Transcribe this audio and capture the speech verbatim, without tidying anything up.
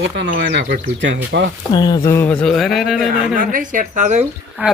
પોતાનો હોય એના પર ઢૂંચા છે પા. હા, જો જો, અરે અરે અરે અરે. નહીં સેટ થતો એવું. આ.